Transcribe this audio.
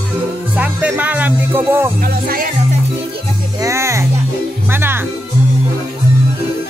Sampai malam di kobong. Kalau saya nggak usah digigit, kasih. Ya. Mana?